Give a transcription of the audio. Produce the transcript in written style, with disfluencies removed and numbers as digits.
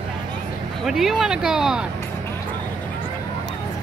What do you want to go on?